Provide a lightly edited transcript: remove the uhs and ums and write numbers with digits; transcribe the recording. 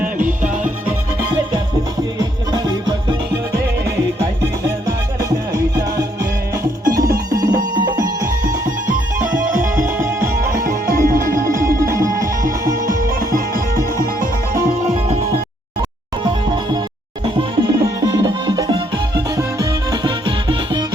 विचारून दे. त्या एक तरी पटवून दे, काय तिला लागल त्या विचारून दे.